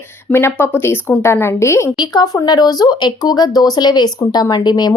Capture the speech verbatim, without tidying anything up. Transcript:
మినప్పప్పు తీసుకుంటానండి. Week off ఉన్న రోజు ఎక్కువగా దోశలే వేసుకుంటామండి మేము.